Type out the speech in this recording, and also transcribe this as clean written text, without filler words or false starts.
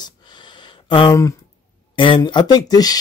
And I think this